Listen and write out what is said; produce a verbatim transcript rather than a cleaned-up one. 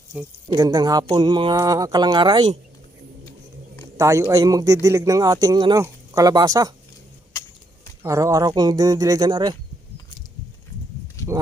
Gandang hapon mga kalangaray. Tayo ay magdidilig ng ating ano, kalabasa. Araw-araw kong dinidiligan are. Ang